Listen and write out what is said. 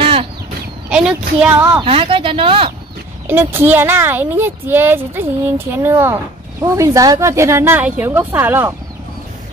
Em nó kia. Hả, có cho nó. Em nó kia nè, em nó nhớ chị, chỉ tôi nhìn thiệt nữa. Ô, bây giờ có tiền nào nè, hiểu có phải lo.